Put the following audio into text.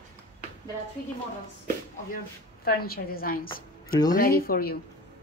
There are 3D models of your furniture designs. Really? Ready for you.